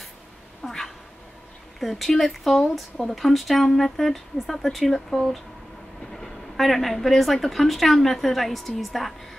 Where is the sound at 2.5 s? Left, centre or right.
Centre.